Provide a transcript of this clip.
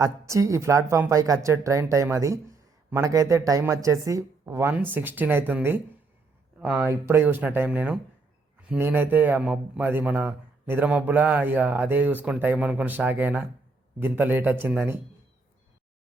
వచ్చి ఈ ప్లాట్ఫామ్ పైకి వచ్చే ట్రైన్ టైం అది. మనకైతే టైం వచ్చేసి 1:16 అవుతుంది. ఇప్పుడే చూసిన టైం నేనైతే ఆ అది మన నిద్ర మబ్బులా ఇక అదే చూసుకుని టైం అనుకుని షాక్ అయినా, గింత లేట్ వచ్చిందని.